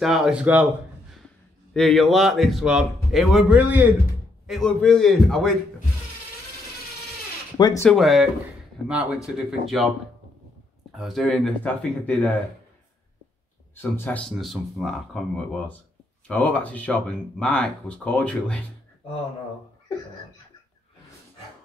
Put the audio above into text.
Out as well. Yeah, you'll like this one. It were brilliant. It were brilliant. I went to work and Mark went to a different job. I was doing, I think I did some testing or something like that. I can't remember what it was. So I went back to the shop and Mike was core drilling. Oh no.